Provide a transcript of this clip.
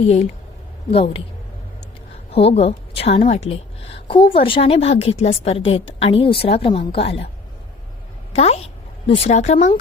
येईल. गौरी: हो ग, छान वाटले. खूप वर्षाने भाग घेतला स्पर्धेत आणि दुसरा क्रमांक आला. काय, दुसरा क्रमांक?